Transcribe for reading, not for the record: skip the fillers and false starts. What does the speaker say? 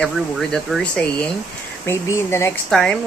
Every word that we're saying. Maybe in the next time.